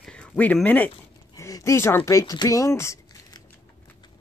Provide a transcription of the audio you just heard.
Wait a minute. These aren't baked beans.